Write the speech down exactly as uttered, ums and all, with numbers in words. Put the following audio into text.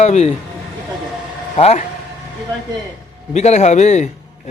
খাওয়াবি? হ্যাঁ, বিকালে খাওয়াবি।